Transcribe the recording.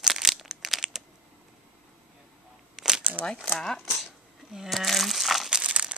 I like that. And